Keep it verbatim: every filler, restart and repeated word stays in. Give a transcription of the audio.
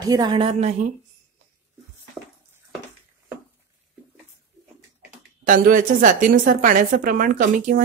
राहणार नाही. तांदूळाच्या जातीनुसार पाण्याचं प्रमाण कमी किंवा